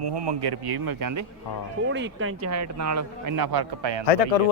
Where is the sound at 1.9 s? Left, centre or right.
Right.